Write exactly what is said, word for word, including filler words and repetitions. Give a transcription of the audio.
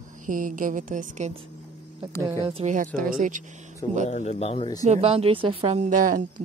He gave it to his kids, like the Okay. three hectares So- each. So where are the boundaries The here? boundaries are from there and.